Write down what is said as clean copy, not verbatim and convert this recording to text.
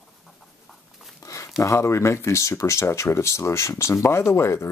Now, how do we make these supersaturated solutions? And by the way, there